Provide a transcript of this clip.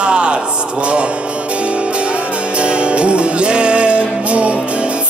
Carstvo u njemu.